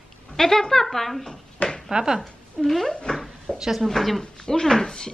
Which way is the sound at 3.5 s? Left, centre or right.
Left.